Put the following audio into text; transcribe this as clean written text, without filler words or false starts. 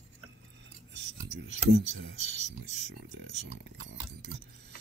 Let's do the spin test. Make sure that's on lock and.